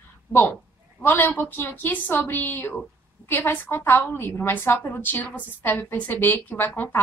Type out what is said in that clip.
Bom, vou ler um pouquinho aqui sobre o que vai se contar o livro, mas só pelo título vocês devem perceber que vai contar.